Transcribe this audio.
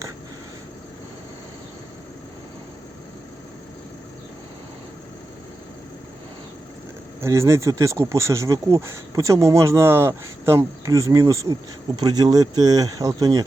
Різницю тиску по сажовику. По цьому можна там плюс-мінус оприділити, але то ні.